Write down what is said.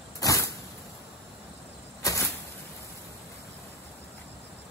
(no speech)